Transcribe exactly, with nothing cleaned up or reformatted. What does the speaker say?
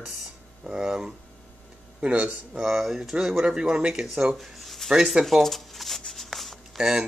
Um, who knows? Uh, it's really whatever you want to make it. So, very simple. And